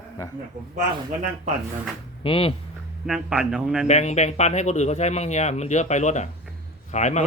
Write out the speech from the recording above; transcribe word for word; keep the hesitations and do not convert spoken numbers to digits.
นะ เนี่ยผมว่าผมก็นั่งปั่นนะ อืม นั่งปั่นอยู่ห้องนั้น แบ่งแบ่งปันให้คนอื่นเขาใช้มั่งเฮียมันเยอะไปรถอ่ะ ขายมั่ง